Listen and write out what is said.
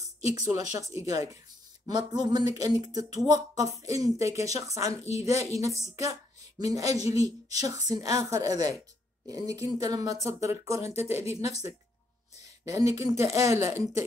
X ولا شخص Y. مطلوب منك أنك تتوقف أنت كشخص عن إيذاء نفسك من أجل شخص آخر أذاك، لأنك أنت لما تصدر الكره أنت تأذي في نفسك، لأنك أنت آلة، أنت.